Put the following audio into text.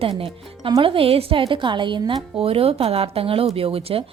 തന്നെ നമ്മൾ വേസ്റ്റായിട്ട് കളയുന്ന ഓരോ പദാർത്ഥങ്ങളും ഉപയോഗിച്ച്.